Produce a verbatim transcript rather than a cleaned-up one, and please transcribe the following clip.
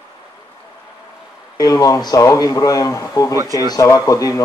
Filmom, sa ovim brojem publike i sa ovako divnom.